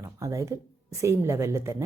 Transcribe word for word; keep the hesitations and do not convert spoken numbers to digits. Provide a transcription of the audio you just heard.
അതായത് സെയിം ലെവലിൽ തന്നെ.